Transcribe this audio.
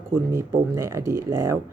คุณมีปมในอดีตแล้ว